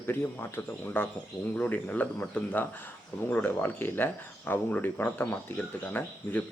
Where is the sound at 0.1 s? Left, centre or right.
Left.